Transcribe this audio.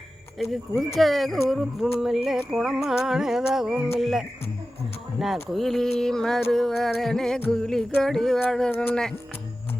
இது குடிச்ச குறுப்பும் இல்லை, குணமானதாகவும் இல்லை. நான் குயிலி மறுவரனே குயிலி கொடி வாழுறேனே.